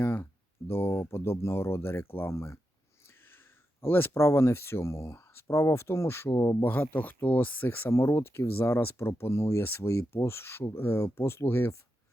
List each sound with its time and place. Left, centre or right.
0.0 s a sound: left
0.7 s speech: left
6.6 s speech: left